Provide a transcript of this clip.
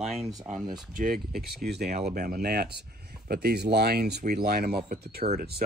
Lines on this jig, excuse the Alabama gnats, but these lines, we line them up with the turret itself.